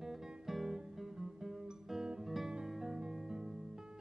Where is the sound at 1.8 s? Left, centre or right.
Centre.